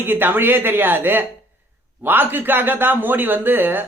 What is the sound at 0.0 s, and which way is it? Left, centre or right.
Speech, right.